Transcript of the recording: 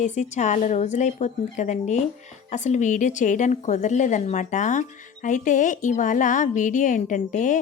చేసి చాలా రోజులైపోతుంది కదండి, అసలు వీడియో చేయడానికి కుదరలేదన్నమాట. అయితే ఇవాళ వీడియో ఏంటంటే,